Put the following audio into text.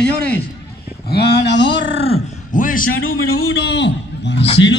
Señores, ganador, huella número 1, Marcelo.